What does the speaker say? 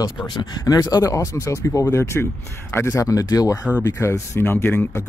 Salesperson. And there's other awesome salespeople over there too. I just happen to deal with her because, you know, I'm getting a